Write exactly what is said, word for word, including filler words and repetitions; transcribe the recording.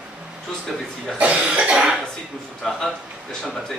טרוסקביץ היא יחסית מפותחת, יש שם בתי.